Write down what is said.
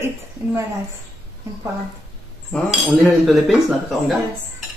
Eat in my life in Poland. Ah, only here in Philippines, nakakaon ka? Yes.